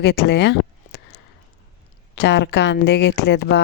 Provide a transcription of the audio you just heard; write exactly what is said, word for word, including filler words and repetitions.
घेतलं आहे. चार कांदे घेतलेत बा.